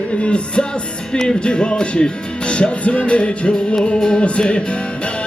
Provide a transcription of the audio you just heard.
Заспів дівочий, що дзвенить у лузі.